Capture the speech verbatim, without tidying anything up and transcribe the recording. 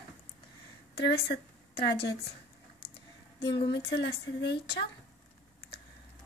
Trebuie să trageți din gumițele astea de aici.